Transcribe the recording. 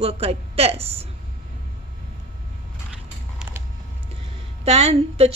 Look like this. Then the